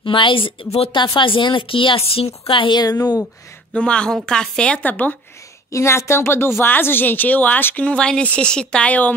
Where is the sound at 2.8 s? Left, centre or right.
Left.